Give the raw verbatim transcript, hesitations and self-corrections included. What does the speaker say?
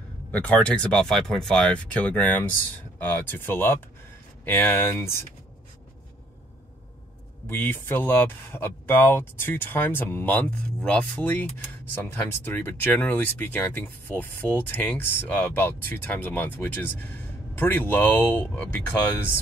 The car takes about five point five kilograms uh, to fill up, and we fill up about two times a month, roughly, sometimes three, but generally speaking, I think for full tanks, uh, about two times a month, which is pretty low because